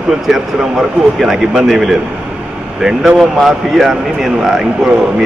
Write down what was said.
చేర్చడం వరకు ఓకే, నాకు ఇబ్బంది ఏమీ లేదు. రెండవ మాఫియాని నేను ఇంకో మీ